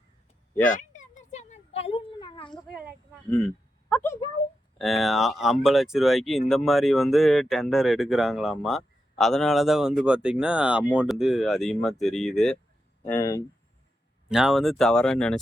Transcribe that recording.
ஏ. 50 லட்ச ரூபாய்க்கு இந்த மாதிரி வந்து டெண்டர் எடுக்கிறாங்களாமா. அதனால தான் வந்து பார்த்திங்கன்னா அமௌண்ட் வந்து அதிகமாக தெரியுது. நான் வந்து தவறாக நினச்சி.